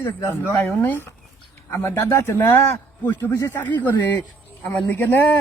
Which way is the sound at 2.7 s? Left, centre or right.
Left.